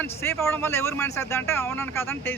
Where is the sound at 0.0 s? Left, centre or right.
Centre.